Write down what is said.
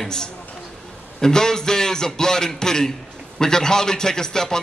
In those days of blood and pity, we could hardly take a step on